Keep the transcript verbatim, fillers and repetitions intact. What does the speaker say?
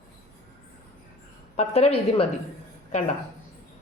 പത്തര വീതി മതി. കണ്ട.